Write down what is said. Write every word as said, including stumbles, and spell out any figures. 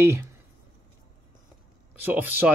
Sort of side.